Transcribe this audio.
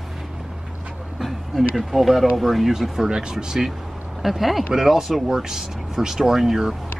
And you can pull that over and use it for an extra seat. Okay. But it also works for storing your